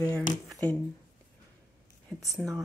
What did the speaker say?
Very thin. It's not.